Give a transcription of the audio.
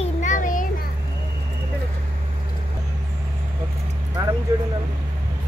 Madam చూడండి.